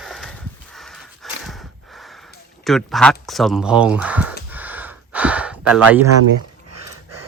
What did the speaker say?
จุดพักสมพงษ์825 เมตร